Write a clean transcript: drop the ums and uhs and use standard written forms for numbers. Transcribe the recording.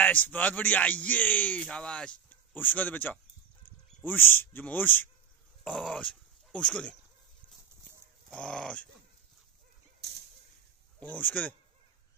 बहुत बढ़िया, ये शाबाश। उश कर दे बच्चा, उश जुम उश, उश उश कर दे, उश उश कर दे।